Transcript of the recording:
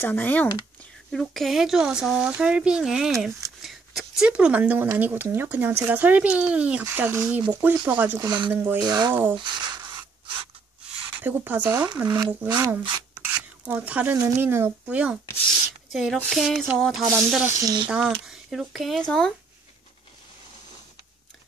잖아요. 이렇게 해주어서 설빙에 특집으로 만든 건 아니거든요. 그냥 제가 설빙이 갑자기 먹고 싶어가지고 만든 거예요. 배고파서 만든 거고요. 다른 의미는 없고요. 이제 이렇게 해서 다 만들었습니다. 이렇게 해서.